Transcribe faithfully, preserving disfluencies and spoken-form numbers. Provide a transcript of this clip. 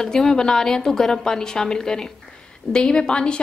सर्दियों में बना रहे हैं तो गर्म पानी शामिल करें। दही में पानी।